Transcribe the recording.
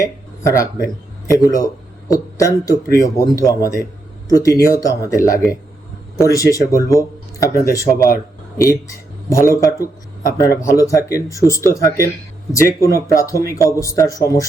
রাখবেন। এগুলো অত্যন্ত প্রিয় বন্ধু আমাদের, প্রতিনিয়ত আমাদের লাগে। পরিশেষে বলবো, আপনাদের সবার ঈদ ভালো কাটুক, আপনারা ভালো থাকেন, সুস্থ থাকেন। যে কোনো প্রাথমিক অবস্থার সমস্যা।